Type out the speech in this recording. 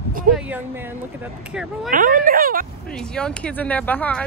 That young man looking at the camera like that. I don't know. These young kids in there behind.